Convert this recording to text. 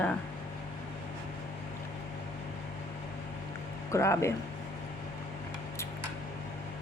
Grabe.